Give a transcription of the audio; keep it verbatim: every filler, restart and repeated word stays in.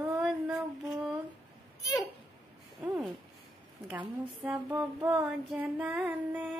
নবৌ, গামোচা বব জানানে?